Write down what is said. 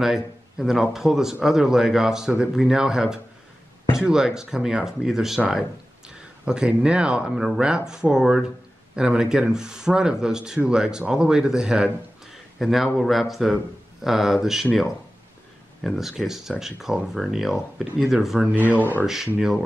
And then I'll pull this other leg off so that we now have two legs coming out from either side. Okay, now I'm going to wrap forward and I'm going to get in front of those two legs all the way to the head, and now we'll wrap the chenille. In this case, it's actually called vernille, but either vernille or chenille.